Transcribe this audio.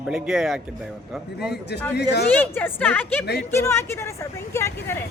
ಬೆಳಿಗ್ಗೆ ಹಾಕಿದ್ದ ಇವತ್ತು. ಈಗ ಜಸ್ಟ್ ಹಾಕಿ ಬೆಂಕಿನೂ ಹಾಕಿದ್ದಾರೆ ಸರ್, ಬೆಂಕಿ ಹಾಕಿದ್ದಾರೆ.